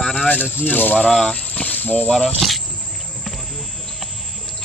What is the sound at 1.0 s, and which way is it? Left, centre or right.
Speech, centre.